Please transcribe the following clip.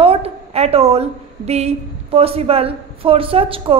Not at all be possible for such.